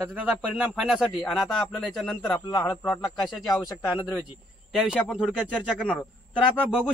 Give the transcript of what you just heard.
तर त्याचा परिणाम पाहण्यासाठी आणि आता आपल्याला याच्यानंतर आपल्याला हळद प्लॉटला कशाची आवश्यकता आहे अन्नद्रव्याची, त्याविषयी आपण थोडक्यात चर्चा करणार आहोत. तर आपण बघू.